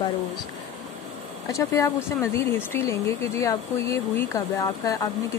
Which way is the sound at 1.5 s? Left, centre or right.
Centre.